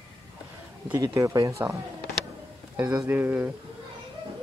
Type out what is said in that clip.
Nanti kita payung sound. Exhaust dia.